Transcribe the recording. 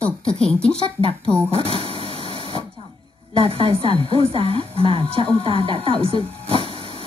Tục thực hiện chính sách đặc thù hỗ Là tài sản vô giá mà cha ông ta đã tạo dựng.